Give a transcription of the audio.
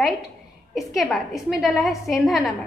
Right. इसके बाद इसमें डाला है सेंधा नमक।